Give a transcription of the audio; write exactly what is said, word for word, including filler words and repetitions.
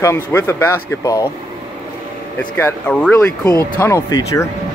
Comes with a basketball. It's got a really cool tunnel feature.